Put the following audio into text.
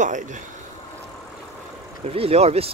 Side. They really are visible.